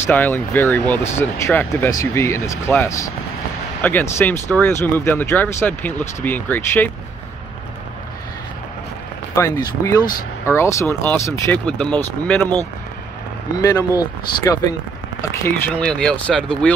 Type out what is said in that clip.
Styling very well. This is an attractive SUV in its class. Again, same story as we move down the driver's side. Paint looks to be in great shape. Find these wheels are also in awesome shape with the most minimal scuffing occasionally on the outside of the wheel.